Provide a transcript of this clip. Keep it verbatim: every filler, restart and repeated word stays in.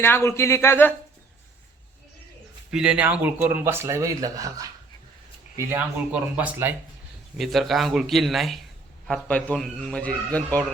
आंघोळ केली का ग? पिल्याने आंघोळ करून बसलाय, बघितलं का? का पिले आंघोळ करून बसलाय. मी तर काय आंघोळ केली नाही. हातपाय तोंड म्हणजे गन पावडर.